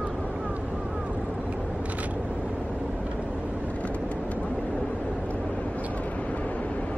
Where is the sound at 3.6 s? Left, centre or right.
Left.